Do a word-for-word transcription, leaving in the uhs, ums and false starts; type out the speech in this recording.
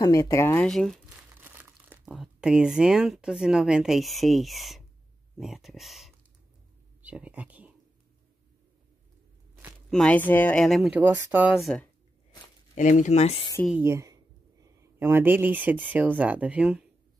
A metragem, ó, trezentos e noventa e seis metros. Deixa eu ver aqui. Mas é, ela é muito gostosa. Ela é muito macia. É uma delícia de ser usada, viu?